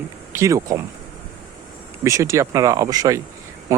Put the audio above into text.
কীরকম, বিষয়টি আপনারা অবশ্যই।